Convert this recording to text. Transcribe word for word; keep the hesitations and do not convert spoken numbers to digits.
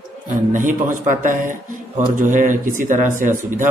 नहीं पहुंच पाता है और जो है किसी तरह से असुविधा।